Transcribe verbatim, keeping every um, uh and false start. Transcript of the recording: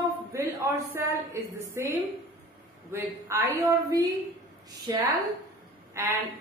Of will or shall is the same with I or we, shall, and.